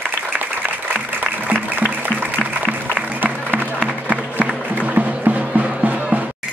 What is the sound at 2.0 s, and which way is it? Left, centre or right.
Music, right.